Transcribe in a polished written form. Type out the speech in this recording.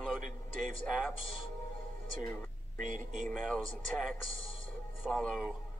Downloaded Dave's apps to read emails and texts, follow.